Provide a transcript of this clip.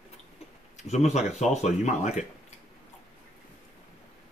It's almost like a salsa. You might like it.